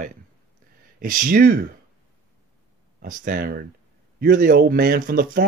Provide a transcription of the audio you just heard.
It's you, I stammered. You're the old man from the farm.